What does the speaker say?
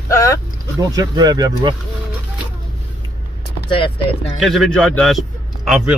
Don't tip gravy everywhere. Tasty, it's nice. Kids have enjoyed theirs. I've really